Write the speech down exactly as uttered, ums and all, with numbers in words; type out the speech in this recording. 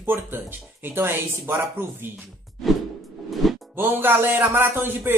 Importante. Então é isso, bora pro vídeo. Bom, galera, a Maratona de